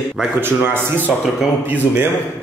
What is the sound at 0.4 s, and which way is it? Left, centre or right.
Speech, right.